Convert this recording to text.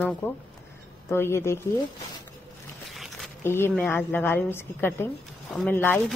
को। तो ये देखिए, ये मैं आज लगा रही हूँ इसकी कटिंग और मैं लाई।